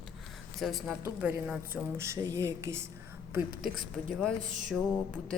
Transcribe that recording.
Це ось на тубері на цьому ще є якийсь пиптик. Сподіваюсь, що буде.